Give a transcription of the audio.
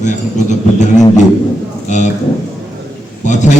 এখন পর্যন্ত আপনি জানেন যে বাছাই।